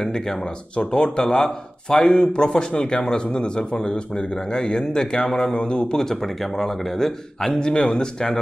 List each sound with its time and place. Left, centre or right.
0.0 s speech: centre
0.7 s a man's voice: left
6.0 s speech: centre